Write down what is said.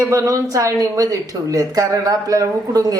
बनवून चाळणीमध्ये ठेवलेत, कारण आपल्याला उकडून.